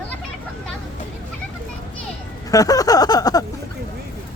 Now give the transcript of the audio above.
너가 생각하면 나도 되게 생각한다 했지?